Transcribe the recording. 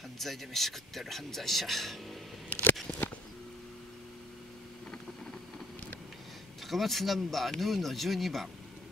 犯罪で飯食ってる犯罪者。高松ナンバーヌーの12番。